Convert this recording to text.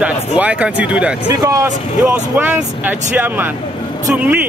That. Why can't he do that? Because he was once a chairman. To me,